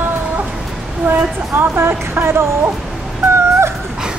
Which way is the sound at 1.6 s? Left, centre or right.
Right.